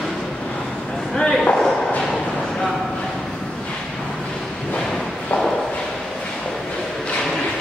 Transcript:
That's nice.